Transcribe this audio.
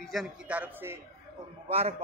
Reason की तरफ से मुबारक।